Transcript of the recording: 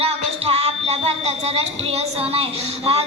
August हा आपल्या भारताचा राष्ट्रीय सण आहे. हा.